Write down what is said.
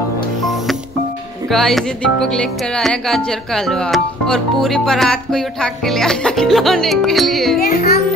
Guys ये दीपक लेकर आया गाजर का हलवा और पूरी परात को ही उठा के ले आया खिलाने के लिए।